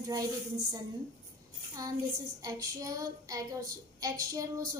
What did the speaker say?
Dried it in sun. And this is eggshell. Eggshell also.